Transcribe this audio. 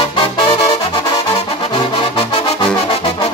(no speech)